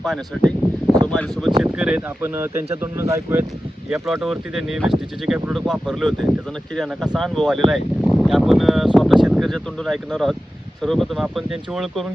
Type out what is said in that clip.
पाहण्यासाठी. सो माझ्यासोबत शेतकरी आहेत, आपण त्यांच्या तोंडूनच ऐकूयात या प्लॉटवरती त्यांनी वेस्टीचे जे काही प्रोडक्ट वापरले होते त्याचा नक्की त्यांना कसा अनुभव आलेला आहे ते आपण स्वतः शेतकऱ्याच्या तोंडून ऐकणार आहोत. सर्वप्रथम आपण त्यांची ओळख करून.